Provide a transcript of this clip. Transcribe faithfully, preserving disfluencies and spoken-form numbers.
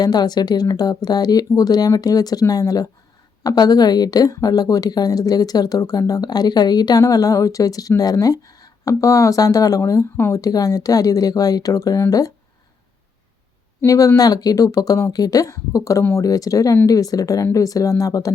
തിളച്ച് കിട്ടിയിട്ടുണ്ട് കേട്ടോ. അപ്പോൾ അരി കുതിരാൻ വേണ്ടി വെച്ചിട്ടുണ്ടായിരുന്നല്ലോ. അപ്പോൾ അത് കഴുകിയിട്ട് വെള്ളം ഊറ്റി കളഞ്ഞിട്ട് ഇതിലേക്ക് ചേർത്ത് കൊടുക്കണ്ടോ. അരി കഴുകിയിട്ടാണ് വെള്ളം ഒഴിച്ച് വെച്ചിട്ടുണ്ടായിരുന്നത്. അപ്പോൾ അവസാനത്തെ വെള്ളം കൂടി ഊറ്റി കളഞ്ഞിട്ട് അരി ഇതിലേക്ക് വാരിയിട്ട് കൊടുക്കുന്നുണ്ട്. ഇനിയിപ്പോൾ ഇതൊന്ന് ഇളക്കിയിട്ട് ഉപ്പൊക്കെ നോക്കിയിട്ട് കുക്കർ മൂടി വെച്ചിട്ട് രണ്ട് വിസിലിട്ടോ. രണ്ട് വിസിൽ വന്നാൽ അപ്പോൾ തന്നെ.